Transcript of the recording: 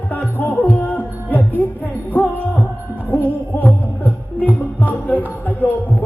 ตัดคอ อย่าคิดแข็งคอ คู่คงนี่มึงต้องสยบ